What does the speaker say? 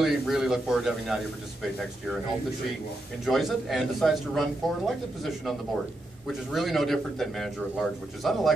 Really, really look forward to having Nadia participate next year and hope that she enjoys it and decides to run for an elected position on the board, which is really no different than manager at large, which is unelected.